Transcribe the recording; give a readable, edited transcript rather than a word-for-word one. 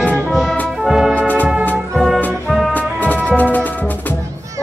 (no speech)